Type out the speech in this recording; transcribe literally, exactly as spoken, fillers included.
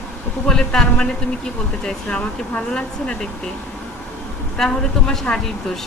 অপু বলে, তার মানে তুমি কি বলতে চাইছো আমাকে ভালো লাগছে না দেখতে? তাহলে তোমার শাড়ির দোষ।